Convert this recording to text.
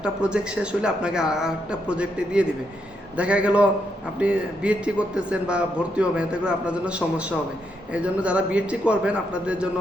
একটা প্রজেক্ট শেষ হলে আপনাকে আরেকটা প্রজেক্টে দিয়ে দিবে। দেখা গেল আপনি বিএসসি করতেছেন বা ভর্তি হবেন, এতে করে আপনার জন্য সমস্যা হবে। এই জন্য যারা বিএসসি করবেন আপনাদের জন্য।